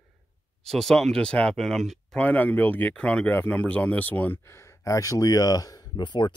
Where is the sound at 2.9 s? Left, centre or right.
Left.